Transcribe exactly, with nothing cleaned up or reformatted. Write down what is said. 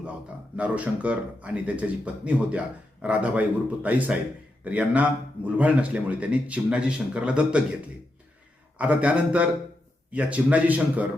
होता. नारोशंकर आणि त्यांच्या जी पत्नी होत्या राधाबाई उर्फ ताईसाहेब, तर यांना मुलबाळ नसल्यामुळे त्यांनी चिमणाजी शंकरला दत्तक घेतले. आता त्यानंतर या चिमणाजी शंकर.